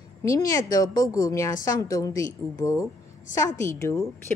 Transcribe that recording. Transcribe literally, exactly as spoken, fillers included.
မြင့်မြတ်သောပုဂ္ဂိုလ်များစောင့်သုံးသည့်ဥပုသ်စသည်တို့ဖြစ်။